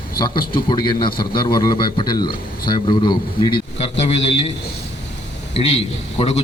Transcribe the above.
ಸಾಕಷ್ಟು ಕೊಡುಗೆಯನ್ನು ಸರ್ದಾರ್ ವಲ್ಲಭಾಯ್ ಪಟೇಲ್ ಸಾಹೇಬ್ರವರು ನೀಡಿ ಕರ್ತವ್ಯದಲ್ಲಿ ಇಡೀ ಕೊಡಗು.